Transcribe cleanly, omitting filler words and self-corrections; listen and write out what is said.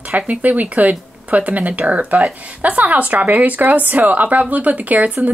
Technically we could put them in the dirt, but that's not how strawberries grow, so I'll probably put the carrots in the